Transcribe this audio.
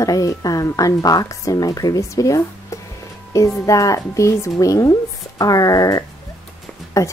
That I unboxed in my previous video is that these wings are